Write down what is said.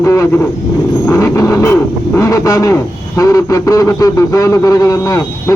ಆಗಿದೆ. ಆ ನಿಟ್ಟಿನಲ್ಲಿ ಈಗ ತಾನೇ ಅವರು ಪೆಟ್ರೋಲ್ ಮತ್ತು ಡೀಸೆಲ್ ದರಗಳನ್ನು.